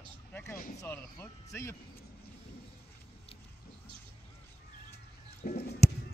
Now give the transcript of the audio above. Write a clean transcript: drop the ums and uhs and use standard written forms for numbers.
That came off the side of the foot. See you.